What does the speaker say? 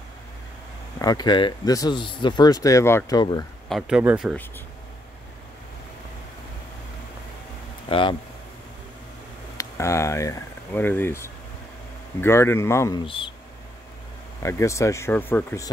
Okay, this is the first day of October, October 1st. Yeah. What are these? Garden mums. I guess that's short for chrysanthemum.